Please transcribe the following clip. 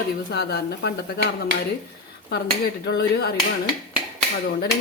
പതിവ്. സാധാരണ പണ്ടത്തെ കാരണന്മാർ പറഞ്ഞു കേട്ടിട്ടുള്ളൊരു അറിവാണ്. അതുകൊണ്ട് തന്നെ.